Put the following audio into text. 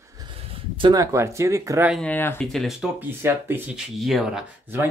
Цена квартиры крайняя, 150 тысяч евро. Звоните.